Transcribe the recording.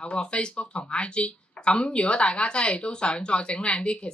有個 Facebook 同 IG。咁如果大家真係都想再整靚啲，其實